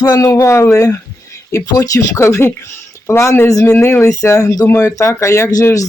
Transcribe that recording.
Планували. І потім, коли плани змінилися, думаю, так, а як же ж